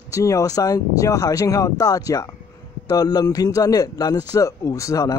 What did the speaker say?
经由海线号大甲的冷平专列蓝色50号来。